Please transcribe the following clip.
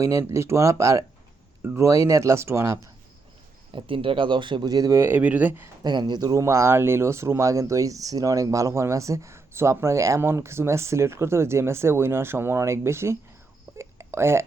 Win at least one up R draw in at last one up. এই তিনটার কাজ অবশ্যই বুঝিয়ে দেবে এই ভিডিওতে। দেখেন, যেহেতু রোমা আর লিলোস, রোমা কিন্তু এই সিজনে অনেক ভালো ফর্মে আছে। সো আপনাকে এমন কিছু ম্যাচ সিলেক্ট করতে হবে যে ম্যাচে উইন হওয়ার সম্ভাবনা অনেক বেশি।